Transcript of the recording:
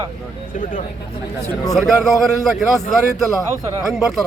ಸರ್ಕಾರಿ ದವಾಖಾನೆಯಿಂದ ಕ್ರಾಸ್ ದಾರಿ ಇತ್ತಲ್ಲ, ಹಂಗ್ ಬರ್ತಾರ.